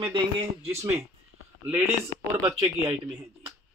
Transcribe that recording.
में देंगे, जिसमें लेडीज और बच्चे की आइटमें हैं जी।